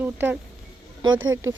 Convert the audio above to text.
আলুটার মধ্যে একটু।